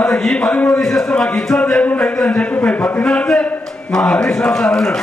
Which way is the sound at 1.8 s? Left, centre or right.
Centre.